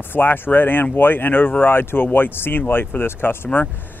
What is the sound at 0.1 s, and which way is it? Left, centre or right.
Speech, left.